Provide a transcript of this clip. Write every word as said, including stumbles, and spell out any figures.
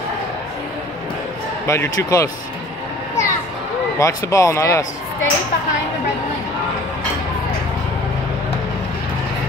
Bud, you're too close. Watch the ball, not us. Stay behind the red line.